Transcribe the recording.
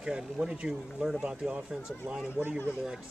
And what did you learn about the offensive line, and what do you really like to